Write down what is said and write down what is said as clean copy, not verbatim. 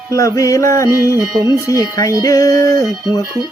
ละเวลานี้ผมสิไข่เด้อหัวคุ